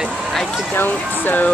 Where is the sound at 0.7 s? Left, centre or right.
Left.